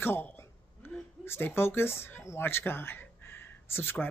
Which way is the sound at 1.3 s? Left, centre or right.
Left.